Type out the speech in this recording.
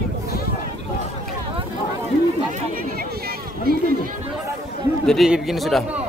Jadi begini sudah.